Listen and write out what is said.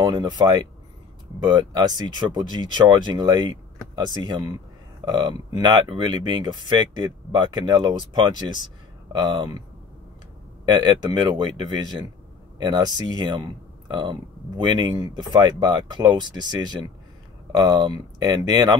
On in the fight, but I see Triple G charging late. I see him not really being affected by Canelo's punches at the middleweight division. And I see him winning the fight by a close decision. And then I'm